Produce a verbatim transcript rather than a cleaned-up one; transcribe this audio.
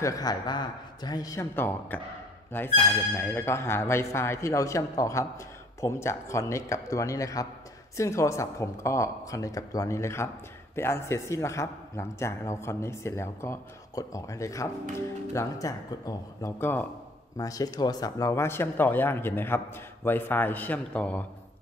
เครือข่ายว่าจะให้เชื่อมต่อกับไร้สายแบบไหน แล้วก็หา Wi-Fi ที่เราเชื่อมต่อครับ ผมจะ connect กับตัวนี้เลยครับ ซึ่งโทรศัพท์ผมก็ connect กับตัวนี้เลยครับ เป็นอันเสร็จสิ้นแล้วครับ หลังจากเรา connect เสร็จแล้วก็กดออกได้เลยครับ หลังจากกดออกเราก็มาเช็คโทรศัพท์เราว่าเชื่อมต่อยังเห็นไหมครับ Wi-Fi เชื่อมต่อ